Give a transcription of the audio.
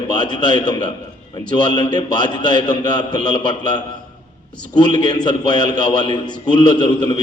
బాధ్యతాయుతంగా, మంచి వాళ్ళంటే బాధ్యతాయుతంగా పిల్లల పట్ల స్కూల్కి ఏం సదుపాయాలు కావాలి, స్కూల్లో జరుగుతున్న.